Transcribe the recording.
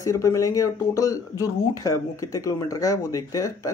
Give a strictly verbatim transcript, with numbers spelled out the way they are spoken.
रुपये मिलेंगे। और टोटल जो रूट है वो कितने किलोमीटर का है वो देखते हैं।